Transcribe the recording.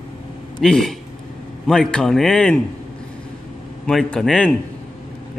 Eh, may kanin. May kanin.